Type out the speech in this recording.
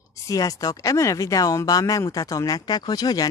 Sziasztok! Ebben a videómban megmutatom nektek, hogy hogyan